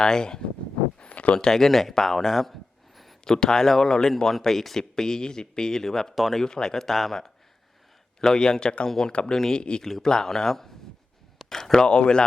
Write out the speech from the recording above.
สนใจก็เหนื่อยเปล่านะครับ สุดท้ายแล้วเราเล่นบอลไปอีก10 ปี20 ปี หรือแบบตอนอายุเท่าไหร่ก็ตามอ่ะ เรายังจะกังวลกับเรื่องนี้อีกหรือเปล่านะครับ เราเอาเวลา